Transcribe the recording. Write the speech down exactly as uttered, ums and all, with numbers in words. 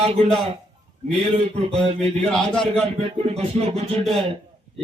కాకుండా మీరు ఇప్పుడు బ- మీ దగ్గర ఆధార్ కార్డు పెట్టుకుని బస్సులో కూర్చుంటే.